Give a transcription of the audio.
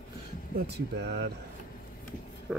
Not too bad.